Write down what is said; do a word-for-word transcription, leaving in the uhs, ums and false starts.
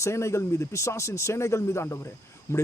சேனைகள் மீது, பிசாசின் சேனைகள் மீது ஆண்டவரே, உம்முடைய.